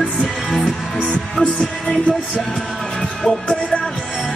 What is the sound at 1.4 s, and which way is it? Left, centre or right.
Music, left.